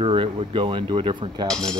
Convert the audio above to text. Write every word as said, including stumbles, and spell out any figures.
It would go into a different cabinet.